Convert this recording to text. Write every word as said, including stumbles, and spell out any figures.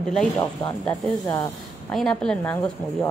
Delight of Dawn, that is pineapple and mango smoothie.